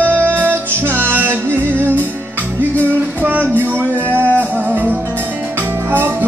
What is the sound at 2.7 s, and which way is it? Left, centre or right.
Music, left.